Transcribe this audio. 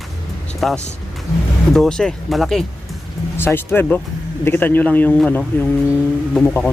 Sa taas. 12, malaki. Size 12 oh. Dikitan nyo lang yung ano, yung bumuka ko.